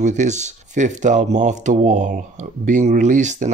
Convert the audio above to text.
With his fifth album, Off the Wall, being released in